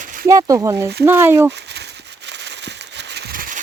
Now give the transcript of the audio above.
Я того не знаю.